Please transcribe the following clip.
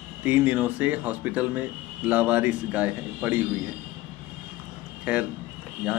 3 दिनों से हॉस्पिटल में लावारिस गाय है, पड़ी हुई है। खैर, यहाँ।